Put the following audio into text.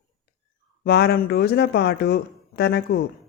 వారం రోజుల పాటు తనకు.